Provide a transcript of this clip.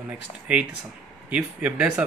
Next, eighth sum. If f dash of